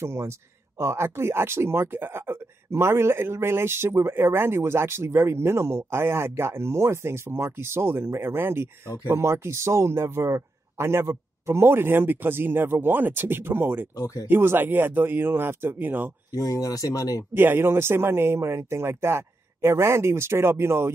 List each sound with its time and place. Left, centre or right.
0.0 s speech: right
13.9 s speech: left
14.2 s speech: right
16.3 s speech: left
17.3 s speech: right